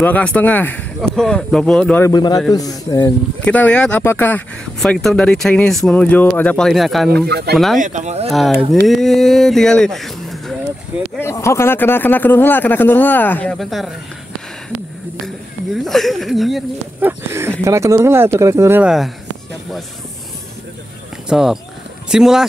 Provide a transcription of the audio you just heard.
2,5. 20 2500. Kita lihat apakah fighter dari Chinese menuju Rajapala ini akan menang. Anjing, tiga kali. Oh, kena kenur heula, kena kenur heula. Ya, bentar. Kena kenur heula tuh, kena kenur heula. Siap, Bos. Sok. Simulasi.